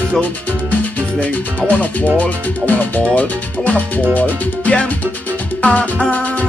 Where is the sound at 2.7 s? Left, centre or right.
Left.